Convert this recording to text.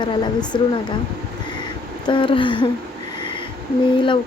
करायला विसरू नका. तर मी लवकर.